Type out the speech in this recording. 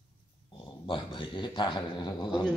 7 hecta.